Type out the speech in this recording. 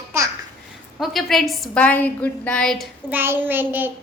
Okay friends, bye, good night. Bye. Monday.